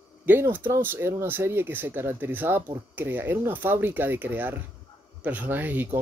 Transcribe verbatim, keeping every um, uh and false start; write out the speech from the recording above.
Game of Thrones era una serie que se caracterizaba por crear, era una fábrica de crear personajes icónicos.